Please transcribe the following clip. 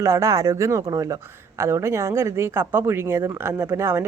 പിള്ളേരുടെ ആരോഗ്യം നോക്കണമല്ലോ. അതുകൊണ്ട് ഞാൻ കരുതി കപ്പ പുഴുങ്ങിയതും എന്നാൽ പിന്നെ അവന്റെ.